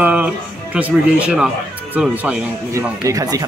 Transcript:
Transmigration 啊，真的很帅，那个地方。可以看细看。